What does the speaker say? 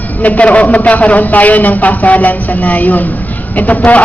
Magkakaroon tayo ng kasalan sa nayon. Ito po.